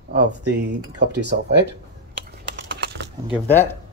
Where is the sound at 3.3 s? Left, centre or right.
Centre.